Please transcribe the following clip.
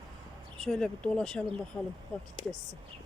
Şöyle bir dolaşalım bakalım, vakit geçsin.